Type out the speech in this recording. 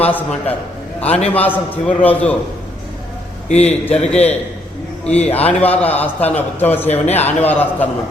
మాసం అంటారు. ఆని మాసం చివరి రోజు ఈ జరిగే ఈ ఆణివార ఆస్థాన ఉత్సవ సేవనే ఆణివార ఆస్థానం అంటారు.